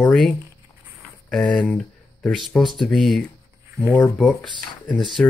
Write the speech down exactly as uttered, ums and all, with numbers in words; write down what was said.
And there's supposed to be more books in the series.